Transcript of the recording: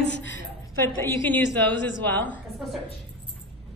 But you can use those as well. Let's go search.